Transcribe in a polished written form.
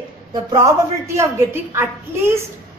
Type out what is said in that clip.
The probability of getting at least